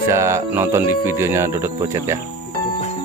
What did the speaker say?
Bisa nonton di videonya Dodot Bocet ya.